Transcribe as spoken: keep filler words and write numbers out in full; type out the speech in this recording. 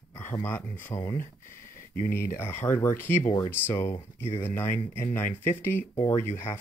A Harmattan phone, you need a hardware keyboard, so either the nine N nine fifty or you have